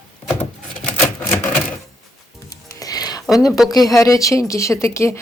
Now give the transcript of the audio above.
Вони поки гаряченькі, ще такі.